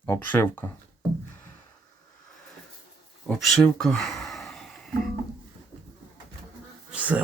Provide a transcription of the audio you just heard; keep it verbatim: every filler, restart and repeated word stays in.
Обшивка. Обшивка. Все.